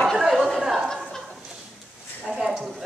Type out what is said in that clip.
Could I look it up? I had to look it